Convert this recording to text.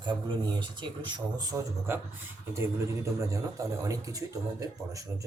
ভোকাবগুলো নিয়ে এসেছি, এগুলো সহজ সহজ ভোকাব, কিন্তু এগুলো যদি তোমরা জানো তাহলে অনেক কিছুই তোমাদের পড়াশোনার জন্য।